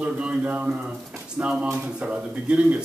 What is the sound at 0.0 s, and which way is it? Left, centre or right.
A man's voice, centre.